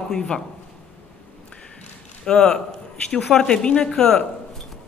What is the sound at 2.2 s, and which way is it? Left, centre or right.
Speech, centre.